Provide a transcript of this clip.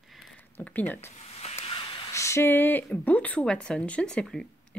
Donc Peanut. Chez Boots ou Watson, je ne sais plus.